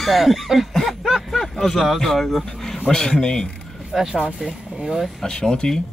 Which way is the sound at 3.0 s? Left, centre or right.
Centre.